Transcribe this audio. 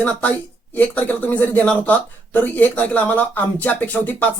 आता 1 तारखेला तुम्ही जरी देणार होतात तर 1 तारखेला आम्हाला आमची अपेक्षा होती 5.